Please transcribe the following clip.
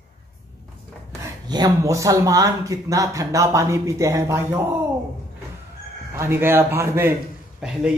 ये मुसलमान कितना ठंडा पानी पीते हैं भाइयों। पानी गया बाहर में पहले।